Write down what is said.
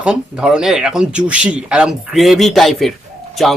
এরকম ধরনের, এরকম জুসি, এরকম গ্রেভি টাইপের।